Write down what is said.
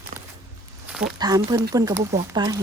ถามเพิ่นเพิ่นก็บ่บอกป่าเห็ด